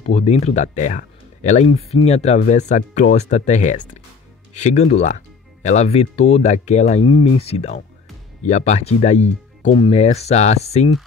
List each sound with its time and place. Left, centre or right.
0.0 s speech: left